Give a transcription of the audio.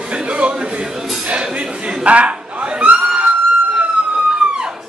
Mit oder ohne Bier? Mit. Ah!